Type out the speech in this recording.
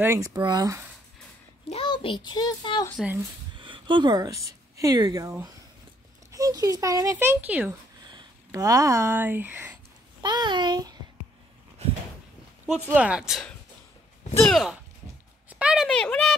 Thanks, bruh. That'll be 2,000. Of course. Here you go. Thank you, Spider-Man. Thank you. Bye. Bye. What's that? Ugh. Spider-Man, what happened?